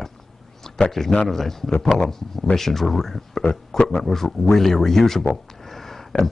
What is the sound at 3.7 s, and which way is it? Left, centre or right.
A man's voice, centre.